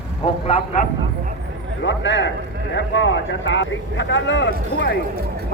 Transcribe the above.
หกลำครับ รถแรกแล้วก็จะตามชิงชนะเลิศถ้วย